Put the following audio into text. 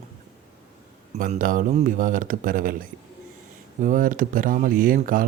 வந்தாலும் விவாகரத்து பெறவில்லை. விவாகரத்து பெறாமல் ஏன் காலம்